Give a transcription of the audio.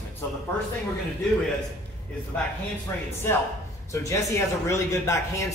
So the first thing we're going to do is the back handspring itself. So Jesse has a really good back.